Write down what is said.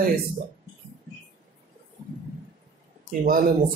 है इसका। ईमान।